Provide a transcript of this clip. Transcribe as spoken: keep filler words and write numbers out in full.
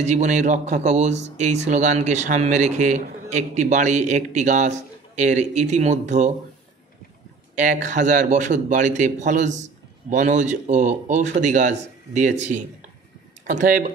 জীবনের রক্ষা কবচ এই স্লোগানকে সামনে রেখে একটি বাড়ি একটি গাছ এর ইতিমধ্যে এক হাজার বসত বাড়িতে ফলজ, বনজ ও ঔষধি গাছ দিয়েছি। অতএব।